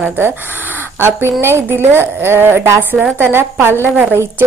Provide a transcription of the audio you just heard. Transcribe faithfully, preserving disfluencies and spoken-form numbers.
പിന്നെ ഇതിൽ ഡാസ്ലറിന് തന്നെ പല വെറൈറ്റി.